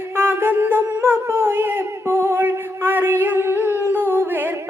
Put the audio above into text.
അകന്നുമ്മ പോയപ്പോൾ അറിയുന്നു.